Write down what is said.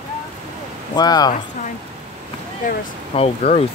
Wow. Last time there was Oh, growth.